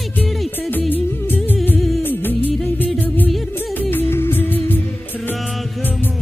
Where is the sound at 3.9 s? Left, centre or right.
Left.